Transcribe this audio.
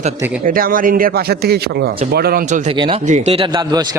থেকে? এটা আমার ইন্ডিয়ার পাশের থেকেই সংগ্রহ। আচ্ছা, বর্ডার অঞ্চল থেকে না? জি। তো এটার দাঁত বয়স?